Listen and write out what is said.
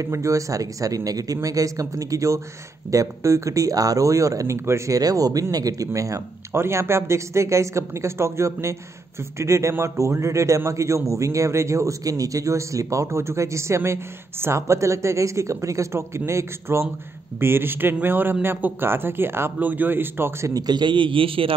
Statement जो है सारी की सारी नेगेटिव में है। इस कंपनी की जो डेप्ट to equity, ROE और earning per share है वो भी नेगेटिव में है। और यहाँ पे आप देख सकते हैं इस कंपनी का स्टॉक जो अपने 50 डे डेमा, 200 डे डेमा की जो मूविंग एवरेज है उसके नीचे जो है स्लिप आउट हो चुका है, जिससे हमें साफ पता लगता है गाइस कि कंपनी का स्टॉक कितने एक strong bearish trend में है। और हमने आपको कहा था कि आप लोग जो है इस स्टॉक से निकल जाइए, ये शेयर।